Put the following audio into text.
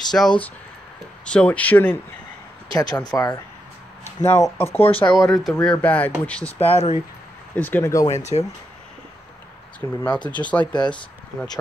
Cells, so it shouldn't catch on fire. Now, of course, I ordered the rear bag, which this battery is going to go into. It's going to be mounted just like this. I'm going to